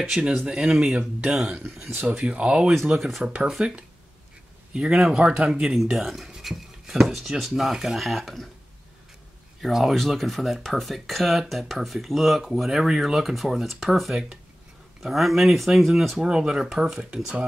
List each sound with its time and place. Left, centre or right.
0.1 s speech: centre
2.0 s speech: right
2.9 s speech: centre
9.6 s speech: centre
16.2 s speech: centre